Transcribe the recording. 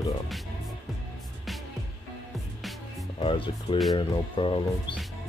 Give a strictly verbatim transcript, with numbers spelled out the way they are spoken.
Up. Eyes are clear, no problems.